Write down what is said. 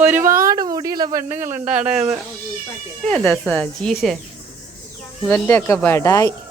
ഒരുപാട് മുടിയുള്ള പെണ്ണുങ്ങളുണ്ട് അവിടെ. എന്താ സജീഷേ ഇവന്റെ ഒക്കെ ബടായി.